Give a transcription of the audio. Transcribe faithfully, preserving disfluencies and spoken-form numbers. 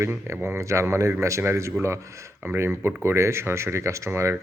এবং জার্মানির মেশিনারিজগুলো আমরা ইম্পোর্ট করে সরাসরি কাস্টমারের।